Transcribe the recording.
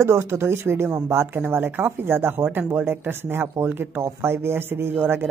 दोस्तों, तो इस वीडियो में हम बात करने वाले काफी ज्यादा hot and bold actress Sneha Paul की top 5 web series. और अगर